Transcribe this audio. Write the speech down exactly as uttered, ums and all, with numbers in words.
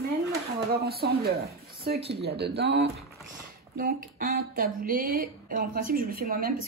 On va voir ensemble ce qu'il y a dedans. Donc un taboulé. En principe, je le fais moi-même parce